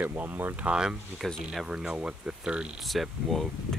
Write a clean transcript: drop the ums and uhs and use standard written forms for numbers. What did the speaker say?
It one more time because you never know what the third sip will